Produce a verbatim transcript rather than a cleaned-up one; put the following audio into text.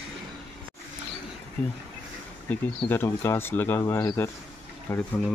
देखिए देखिए इधर विकास लगा हुआ है इधर गाड़ी धोने में।